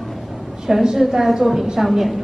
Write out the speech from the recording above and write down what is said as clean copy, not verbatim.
诠释在作品上面。